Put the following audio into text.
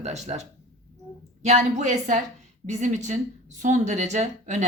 Arkadaşlar. Yani bu eser bizim için son derece önemli.